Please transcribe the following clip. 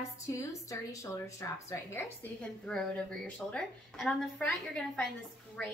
Has two sturdy shoulder straps right here, so you can throw it over your shoulder. And on the front, you're gonna find this great